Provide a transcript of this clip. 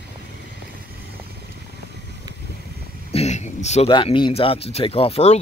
So that means I have to take off early.